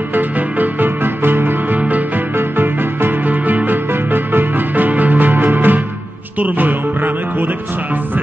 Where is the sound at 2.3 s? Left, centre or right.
Right.